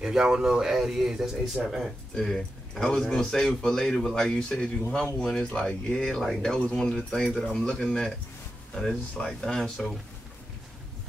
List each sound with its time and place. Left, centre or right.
0.0 s speech: centre
2.1 s speech: centre
6.6 s speech: centre
6.9 s speech: centre
9.1 s speech: centre